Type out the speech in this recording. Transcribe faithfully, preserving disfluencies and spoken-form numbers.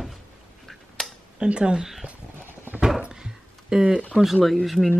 Então, uh, congelei os mini.